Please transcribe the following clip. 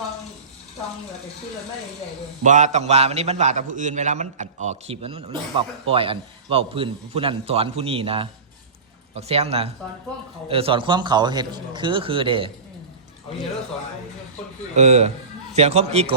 ซองแล้วก็ขี่รถมาเรื่อยๆเลย บ่ต้องว่ามันนี่มันว่าแต่ผู้อื่น เวลามันอันออกคลิปมันบอกปล่อยอันเว้าพื้นผู้นั้นสอนผู้นี้นะ บักแซมนะ สอนความเขา เออ สอนความเขาเฮ็ดคือเด้ เอาอย่างนี้แล้วสอนคนคือ เออ เสียงความอีก